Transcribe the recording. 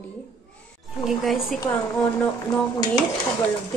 Hingke guys, iko ang o nokni thobor rok.